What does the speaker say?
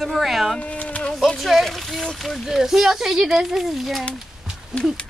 Them around. I'll trade with you for this. Here, I'll trade you this. This is yours.